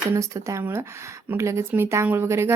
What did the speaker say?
नसतं, त्यामुळं मग लगेच मी आंघोळ वगैरे.